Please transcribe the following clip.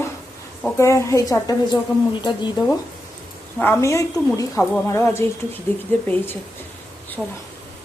ওকে এই 4টে ভেজে ওকে মুড়িটা দিয়ে দেবো। আমিও একটু মুড়ি খাবো, আমারও আজ একটু খিদে খিদে পেয়েছে। চলো।